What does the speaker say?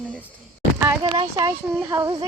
Arkadaşlar, şimdi havuza